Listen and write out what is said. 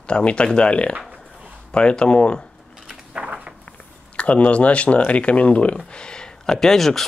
Там и так далее. Поэтому однозначно рекомендую. Опять же, к